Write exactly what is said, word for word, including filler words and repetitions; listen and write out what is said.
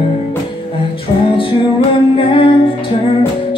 I try to run after.